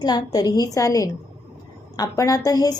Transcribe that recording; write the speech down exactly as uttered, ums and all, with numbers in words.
तरीही चालेल. आपण आता हे.